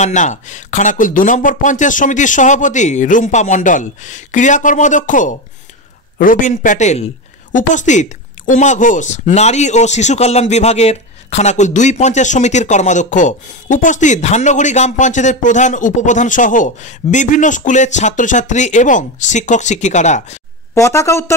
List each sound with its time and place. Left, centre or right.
0.0 s speech: left
20.7 s a woman's voice: centre